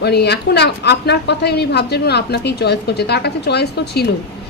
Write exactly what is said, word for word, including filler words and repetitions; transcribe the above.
মানে এখন আপনার কথাই উনি ভাবছেন, উনি আপনাকেই চয়েস করছে। তার কাছে চয়েস তো ছিল।